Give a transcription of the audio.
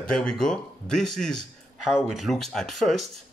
There we go. This is how it looks at first.